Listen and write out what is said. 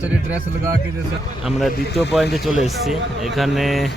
আমরা দ্বিতীয় পয়েন্টে চলে এসেছি। এখানে।